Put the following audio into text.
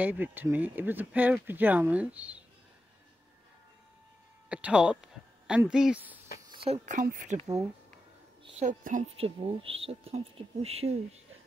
Gave it to me. It was a pair of pajamas, a top, and these so comfortable, so comfortable, so comfortable shoes.